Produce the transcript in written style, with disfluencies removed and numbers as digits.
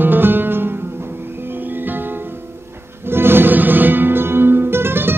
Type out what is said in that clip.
(no speech)